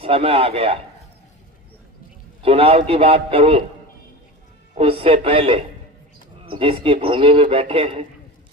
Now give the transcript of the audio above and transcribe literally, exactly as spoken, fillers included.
समय आ गया। चुनाव की बात करूं उससे पहले जिसकी भूमि में बैठे हैं।